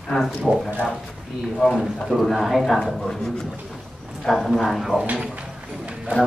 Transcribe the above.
56 นะครับ ที่ห้องกรุณาให้การสนับสนุน การทำงานของ คณะ